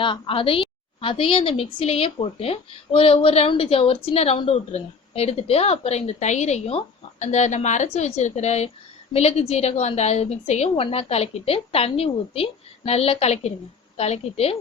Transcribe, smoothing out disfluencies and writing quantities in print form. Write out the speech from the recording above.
அதையும் அந்த மிக்சிலேயே போட்டு ஒரு ஒரு ரவுண்டு, ஒரு சின்ன ரவுண்டு விட்ருங்க. எடுத்துட்டு அப்புறம் இந்த தயிரையும் அந்த நம்ம அரைச்சி வச்சிருக்கிற மிளகு ஜீரகம் அந்த மிக்ஸையும் ஒன்றா கலக்கிட்டு தண்ணி ஊற்றி நல்லா கலக்கிடுங்க. கலக்கிட்டு.